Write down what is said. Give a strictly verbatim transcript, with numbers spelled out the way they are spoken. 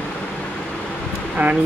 And